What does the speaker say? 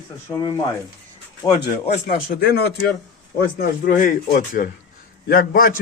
Що ми маємо? Отже, ось наш один отвір, ось наш другий отвір. Як бачимо,